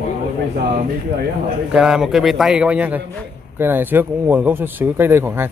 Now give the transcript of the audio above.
Cây này một cây bê tay các bác nhé. Đây. Cây này trước cũng nguồn gốc xuất xứ cách đây khoảng 2.